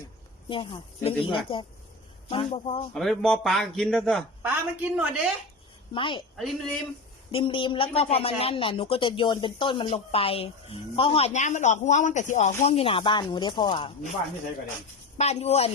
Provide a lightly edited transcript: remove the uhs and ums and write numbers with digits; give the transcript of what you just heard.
เนี่ยค่ะมันอีกนะแจ๊คมันบ่พอ เอาไปบ่อปลากินแล้วตัว ปลามันกินหมดดิ ไม่ ริมริม ริมริมแล้วก็พอมันนั่นน่ะหนูก็จะโยนเป็นต้นมันลงไปพอหอดน้ำมันออกห่วงมันก็สิออกห่วงอยู่หน้าบ้านหนูเด้อพ่อ บ้านไม่ใช่กระเด็น บ้านอยู่อัน